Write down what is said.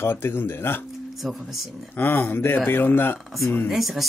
変わっていくんだよな。そうかもしんない。うん。で、やっぱいろんな。そうね。だから。